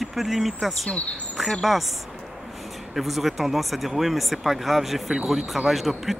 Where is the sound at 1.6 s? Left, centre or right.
Centre.